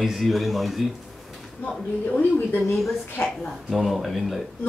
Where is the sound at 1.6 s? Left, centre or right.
Left.